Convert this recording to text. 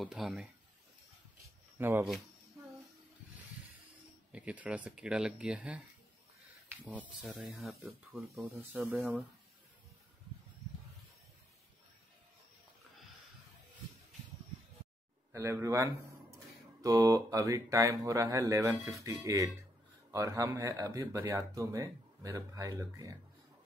पौधा में ना बाबू। देखिए थोड़ा सा कीड़ा लग गया है, बहुत सारा यहाँ पे फूल पौधा सब है हमें। हेलो एवरीवन, तो अभी टाइम हो रहा है 11:58 और हम हैं अभी बरियातू में मेरे भाई लोग के यहाँ।